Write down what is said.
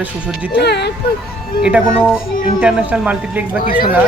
সুসজ্জিত। এটা কোনো ইন্টারন্যাশনাল মাল্টিপ্লেক্স বা কিছু না।